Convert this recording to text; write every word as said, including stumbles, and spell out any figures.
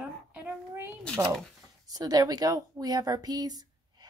And a rainbow. So there we go. We have our peas.